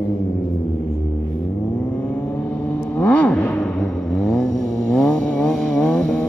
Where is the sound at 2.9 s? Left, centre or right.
Left.